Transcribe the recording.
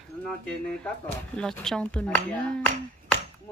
Los tsoo tus nus na.